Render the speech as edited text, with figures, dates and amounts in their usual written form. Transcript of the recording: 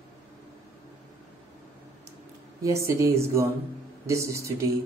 Yesterday is gone, this is today.